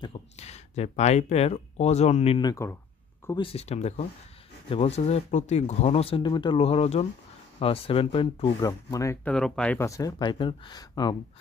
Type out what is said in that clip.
দেখো যে পাইপের ওজন নির্ণয় করো, খুবই সিস্টেম। দেখো যে বলছে যে প্রতি ঘন সেন্টিমিটার লোহার ওজন 7.2 গ্রাম, মানে একটা ধরো পাইপ আছে, পাইপের